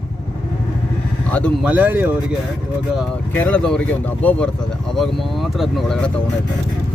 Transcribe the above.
ಅದು ಮಲಯಾಳಿ ಅವರಿಗೆ, ಇವಾಗ ಕೇರಳದವರಿಗೆ ಒಂದು ಹಬ್ಬ ಬರ್ತದೆ, ಅವಾಗ ಮಾತ್ರ ಅದನ್ನ ಒಳಗಡೆ ತೊಗೊಂಡೋಗ್ತಾರೆ.